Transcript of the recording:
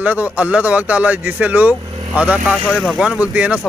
अल्लाह तबारक ताला जिसे लोग आधा काश वाले भगवान बोलते हैं ना।